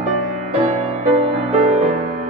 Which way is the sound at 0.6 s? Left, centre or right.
Right.